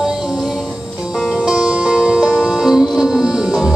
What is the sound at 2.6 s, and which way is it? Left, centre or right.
Music, centre.